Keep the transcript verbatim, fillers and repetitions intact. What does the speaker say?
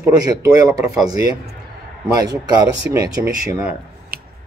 Projetou ela para fazer, mas o cara se mete a mexer na arma.